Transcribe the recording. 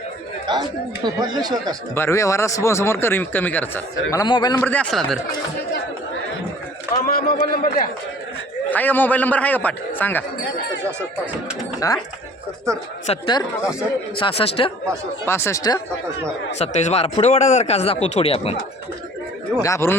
काय बोलल्याशिवाय कसं? बरं, व्यवहारात समोर समोर कमी कमी करायचा. मला मोबाईल नंबर द्या असला तर. मोबाईल नंबर द्या. आहे का मोबाईल नंबर? आहे का पाठ? सांगा. हा. 70. 70 66 65 27 12. पुढे वाडा जर काच दाखवू थोडी आपण. घाबरून.